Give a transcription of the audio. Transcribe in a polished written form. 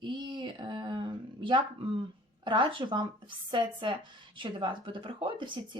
І я раджу вам все це, що до вас буде приходити, всі ці.